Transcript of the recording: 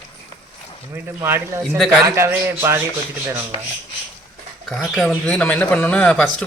வீட்டு மாடியில் இந்த காக்காவே பாதியை கொத்திட்டு போயிடும்ல. காக்கா வந்து நம்ம என்ன பண்ணோம்னா ஃபஸ்ட்டு.